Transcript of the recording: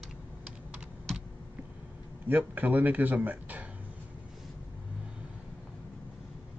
Yep, Kelenic is a Met.